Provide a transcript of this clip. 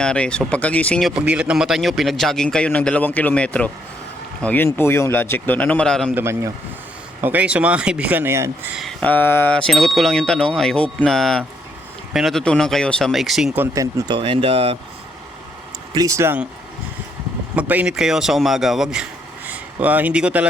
So pagkagising nyo, pagdilat ng mata nyo, pinag-jogging kayo ng 2 kilometro. Oh, yun po yung logic doon. Ano mararamdaman nyo? Okay, so mga kaibigan, ayan. Sinagot ko lang yung tanong. I hope na may natutunan kayo sa maiksing content na to. And please lang, magpainit kayo sa umaga. Wag, hindi ko talaga